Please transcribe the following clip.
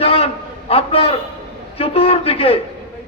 যান, আপনার চতুর্দিকে।